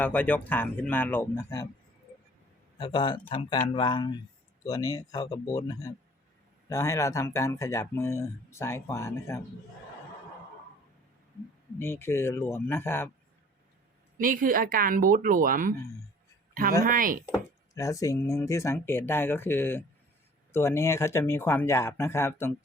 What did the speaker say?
เราก็ยกฐานขึ้นมาหลบนะครับ แล้วก็ทำการวางตัวนี้เข้ากับบูทนะครับ แล้วให้เราทำการขยับมือซ้ายขวานะครับ นี่คือหลวมนะครับ นี่คืออาการบูทหลวม ทำให้ แล้วสิ่งหนึ่งที่สังเกตได้ก็คือ ตัวนี้เขาจะมีความหยาบนะครับ ตรง